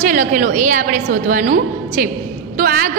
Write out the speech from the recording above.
છે લખેલો એ આપણે શોધવાનું છે. તો આ.